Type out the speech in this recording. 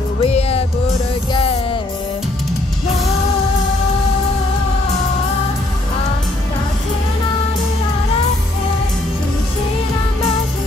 위해 부를게.